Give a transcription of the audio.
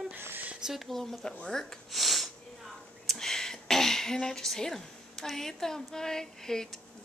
So I have to blow them up at work. And I just hate them. I hate them. I hate